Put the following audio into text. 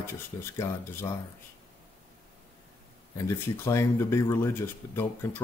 Righteousness God desires. And if you claim to be religious but don't control